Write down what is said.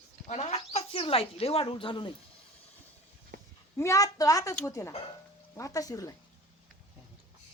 आणि आत्ताच शिरलाय ती, लय वाढूळ झालो नाही मी. आताच होते ना, आता शिरलाय.